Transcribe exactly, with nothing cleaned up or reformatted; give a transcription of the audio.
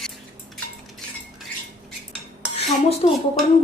সমস্ত উপকরণ।